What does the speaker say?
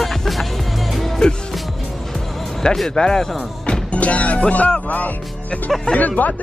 That shit is badass, huh? What's up, bro? You just bought